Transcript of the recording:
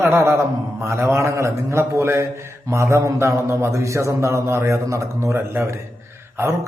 അടാ മലവാണങ്ങളെ, നിങ്ങളെപ്പോലെ മതം എന്താണെന്നോ മതവിശ്വാസം എന്താണെന്നോ അറിയാതെ നടക്കുന്നവരല്ല അവര്. അവർ.